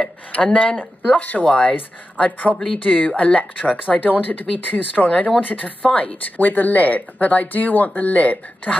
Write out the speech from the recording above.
And then blusher-wise, I'd probably do Electra because I don't want it to be too strong. I don't want it to fight with the lip, but I do want the lip to